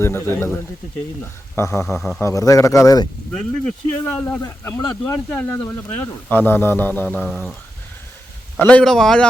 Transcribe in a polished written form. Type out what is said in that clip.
തന്നെ തന്നെ. വേണ്ടിയിട്ട് ചെയ്യുന്ന. ആ ഹാ ഹാ ഹാ ഹാ വെറുതെ കിടക്കാതെ അതെ. നെല്ല് കൃഷി ചെയ്താലല്ലാതെ, നമ്മൾ അധ്വാനിച്ചാലല്ലാതെ വല്ല പ്രയോജനമുള്ളൂ. ആന്നാ. അല്ല, ഇവിടെ വാഴ.